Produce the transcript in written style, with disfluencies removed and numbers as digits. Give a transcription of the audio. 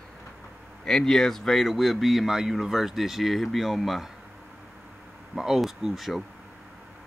And yes, Vader will be in my universe this year. He'll be on my old school show.